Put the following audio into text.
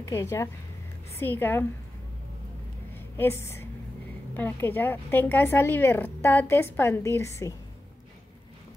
Que ella siga, es para que ella tenga esa libertad de expandirse.